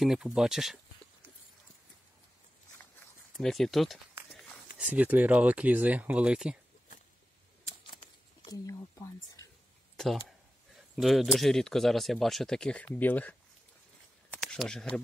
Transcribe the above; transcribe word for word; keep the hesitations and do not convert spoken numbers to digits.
Не побачиш. Як і тут світлий равлик лізе великий. Який у нього панцир. Та. Дуже рідко зараз я бачу таких білих. Що ж, гриб.